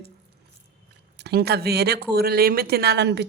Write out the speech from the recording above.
ఇంకా వేరే కూరలు ఏమీ తినాలనిపించదు.